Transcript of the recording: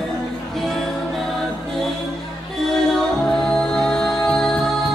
Feel nothing at all.